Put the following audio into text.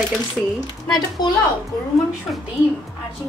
I can see. না, এটা পোলাও, গরুর মাংস, ডিম আর।